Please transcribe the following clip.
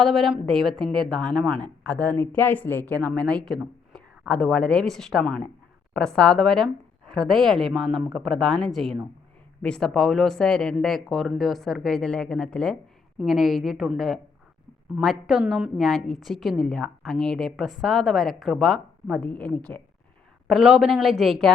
പ്രസാദവരം ദൈവത്തിന്റെ ദാനമാണ്. അത് നിത്യായുസിലേക്ക് നമ്മെ നയിക്കുന്നു. അത് വളരെ വിശിഷ്ടമാണ്. പ്രസാദവരം ഹൃദയ എളിമ നമുക്ക് പ്രദാനം ചെയ്യുന്നു. വിശുദ്ധ പൗലോസ് 2 കൊരിന്ത്യർക്ക് എഴുതിയ ലേഖനത്തിൽ ഇങ്ങനെ എഴുതിയിട്ടുണ്ട്: മറ്റൊന്നും ഞാൻ ഇച്ഛിക്കുന്നില്ല, അങ്ങയുടെ പ്രസാദവര കൃപ മതി എനിക്ക്. പ്രലോഭനങ്ങളെ ജയിക്കാൻ.